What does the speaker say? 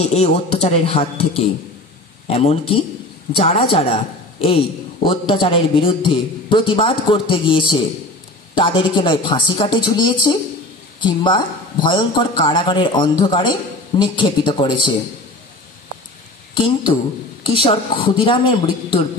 এই অত্যাচারের হাত থেকে। এমনকি যারা যারা এই অত্যাচারের বিরুদ্ধে প্রতিবাদ করতে গিয়েছে তাদেরকে নয় ফাঁসি কাটে ঝুলিয়েছে কিংবা ভয়ঙ্কর কারাগারের অন্ধকারে নিক্ষেপিত করেছে। কিন্তু কিশোর ক্ষুদিরামের মৃত্যুর